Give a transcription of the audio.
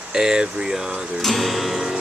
Every other day.